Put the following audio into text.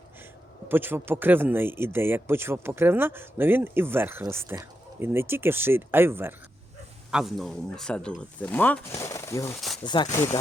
Почвопокривний іде, як почвопокривна, але він і вверх росте. Він не тільки вширь, а й вверх. А в новому саду от зима, його закидала.